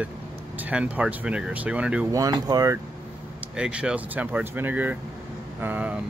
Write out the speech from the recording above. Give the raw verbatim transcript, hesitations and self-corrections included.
ten parts vinegar. So you wanna do one part eggshells to ten parts vinegar. Um,